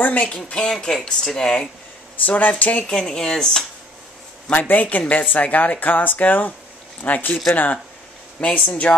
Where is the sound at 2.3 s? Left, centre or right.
Left.